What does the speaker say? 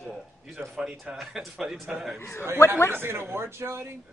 These are funny times. Funny times. Are you happy to see an award show, Eddie?